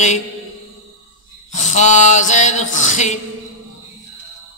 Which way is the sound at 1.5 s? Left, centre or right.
Centre.